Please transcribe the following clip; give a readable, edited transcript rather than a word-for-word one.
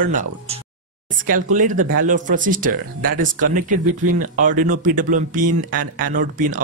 Burnout. Let's calculate the value of resistor that is connected between Arduino PWM pin and anode pin